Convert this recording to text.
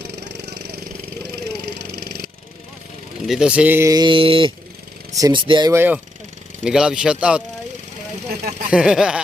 Dito si Sims DIY oh. Mega love shout out.